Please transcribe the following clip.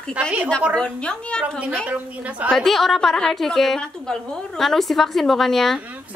Tapi ukur gonyong ya 2 dina 3 dina soalnya. Berarti ora parah kayak deke. Malah tunggal huruf. Nganu wis divaksin bukannya?